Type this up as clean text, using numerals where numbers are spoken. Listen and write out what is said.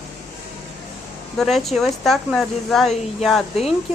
До речі, ось так нарізаю я диньки.